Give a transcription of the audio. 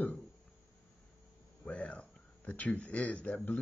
Well, the truth is that blue